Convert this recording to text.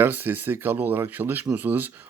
Eğer SSK'lı olarak çalışmıyorsanız.